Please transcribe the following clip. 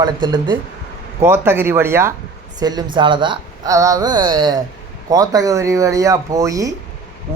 பாளையத்திலேருந்து கோத்தகிரி வழியாக செல்லும் சாலை தான். அதாவது கோத்தகிரி வழியாக போய்.